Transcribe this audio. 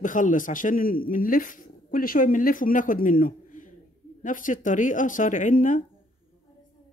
بخلص، عشان بنلف كل شوي بنلف وبناخد منه. نفس الطريقة صار عندنا.